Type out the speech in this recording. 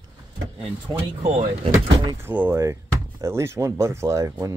And 20 koi. And 20 koi. At least one butterfly. One.